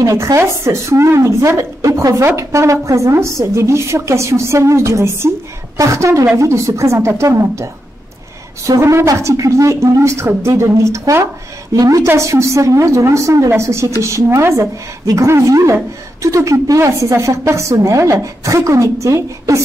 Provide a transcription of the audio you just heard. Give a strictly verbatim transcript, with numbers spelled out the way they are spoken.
Maîtresses sont mis en exergue et provoquent par leur présence des bifurcations sérieuses du récit partant de la vie de ce présentateur menteur. Ce roman particulier illustre dès deux mille trois les mutations sérieuses de l'ensemble de la société chinoise des grandes villes, tout occupées à ses affaires personnelles, très connectées et